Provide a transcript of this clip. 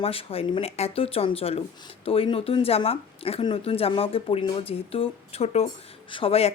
মাস হয়নি, মানে এত চঞ্চল। তো ওই নতুন জামা, এখন নতুন জামা ওকে পরিয়ে নেবো, যেহেতু ছোটো সবাই।